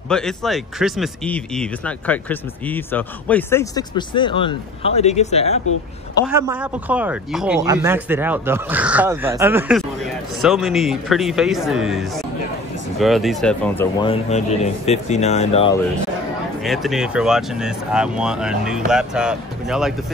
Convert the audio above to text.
But it's like Christmas Eve Eve. It's not quite Christmas Eve, so wait, save 6% on holiday gifts at Apple. Oh, I have my Apple card. Oh, I maxed it out though. So many pretty faces. Girl, these headphones are $159. Anthony, if you're watching this, I want a new laptop. Y'all like the